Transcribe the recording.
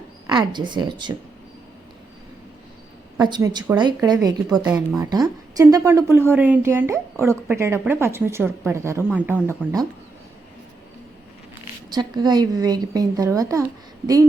Add చేసేయచ్చు. పచ్చిమిర్చి కూడా ఇక్కడే వేగిపోతాయి అన్నమాట. చింతపండు పులిహోర ఏంటి అంటే ఉడకపెట్టేటప్పుడే పచ్చిమిర్చి ఉడకపెడతారు, మంట ఉండకుండా. చక్కగా ఇవి వేగిపోయిన తర్వాత దీంట్లో